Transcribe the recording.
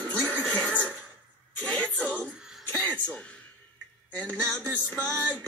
Completely canceled. Canceled? Canceled. And now despite